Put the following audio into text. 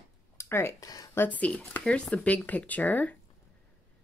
All right, let's see. Here's the big picture.